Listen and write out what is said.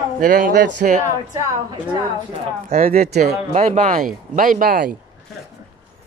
Grazie. Ciao, ciao, ciao, ciao. Arrivederci. Bye bye. Bye bye.